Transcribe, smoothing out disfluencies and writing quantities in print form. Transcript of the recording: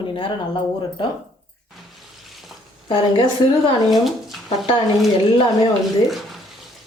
மணி நேரம் நல்லா ஊறட்டும். பாருங்கள், சிறுதானியம் பட்டாணி எல்லாமே வந்து.